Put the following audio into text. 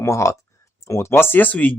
Допомагати. От, у вас є свої